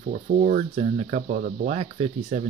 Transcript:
Fords and a couple of the black 57